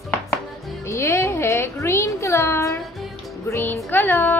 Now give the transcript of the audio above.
ये है green colour, green colour.